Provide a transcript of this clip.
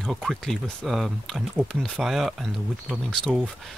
How quickly with an open fire and a wood burning stove.